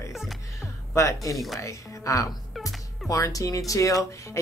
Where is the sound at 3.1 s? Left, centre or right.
Left.